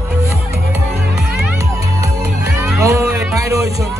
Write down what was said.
Rồi hai đội chuẩn.